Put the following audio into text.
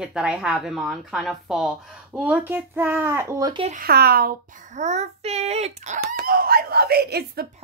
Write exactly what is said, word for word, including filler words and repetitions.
That I have him on kind of fall. Look at that. Look at how perfect. Oh, I love it. It's the